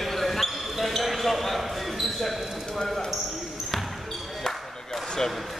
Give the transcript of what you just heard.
That's when they got 7.